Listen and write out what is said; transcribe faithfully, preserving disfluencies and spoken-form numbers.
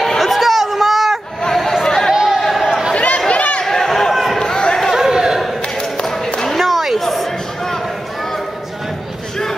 Let's go, Lamar! Get up, get up! Nice.